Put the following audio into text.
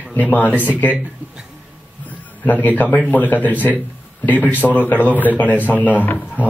ನಿಮ್ಮ ಅನಿಸಿಕೆ ನನಗೆ ಕಮೆಂಟ್ ಮೂಲಕ ತಿಳಿಸಿ. ಡಿ ಬಿಟ್ಸ್ ಅವರು ಕಳೆದೋಗ್ಬಿಟ್ಟೆ ಕಣೆ ಸಾಂಗ್ನ.